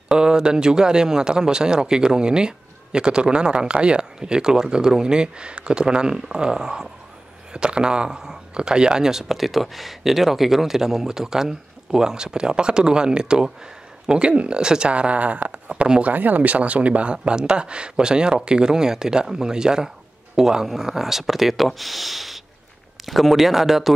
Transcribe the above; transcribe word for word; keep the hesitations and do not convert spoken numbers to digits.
E, dan juga ada yang mengatakan bahwasanya Rocky Gerung ini ya keturunan orang kaya. Jadi keluarga Gerung ini keturunan uh, terkenal kekayaannya seperti itu. Jadi Rocky Gerung tidak membutuhkan uang seperti itu. Apakah tuduhan itu mungkin secara permukaannya bisa langsung dibantah bahwasanya Rocky Gerung ya tidak mengejar uang, nah, seperti itu. Kemudian ada